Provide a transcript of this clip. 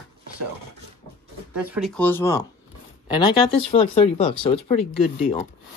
So, that's pretty cool as well. And I got this for like 30 bucks, so it's a pretty good deal.